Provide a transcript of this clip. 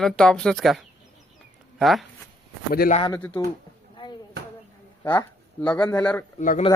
होती तेव्हापासूनच का? हा, म्हणजे लहान होती तू? हा, लग्न झाल्यावर, लग्न.